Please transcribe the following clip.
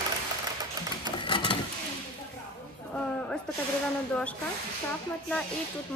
Ось така дерев'яна дошка шахматна, і тут.